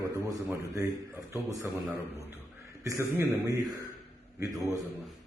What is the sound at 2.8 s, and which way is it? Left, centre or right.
Speech, right.